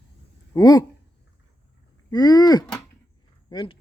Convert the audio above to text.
อู้ อือ